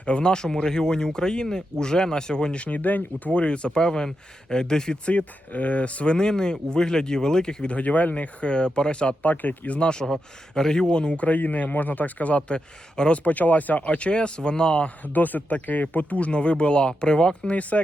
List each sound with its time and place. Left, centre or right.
0.0 s speech: left
3.3 s speech: left
5.0 s speech: left
6.1 s speech: centre
7.7 s speech: left
9.2 s speech: left
11.2 s speech: left
12.4 s speech: left
13.2 s speech: left
15.0 s speech: left
17.5 s speech: left